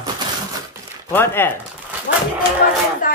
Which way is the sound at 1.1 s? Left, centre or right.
Centre.